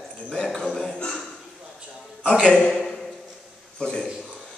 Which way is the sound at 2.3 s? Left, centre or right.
Centre.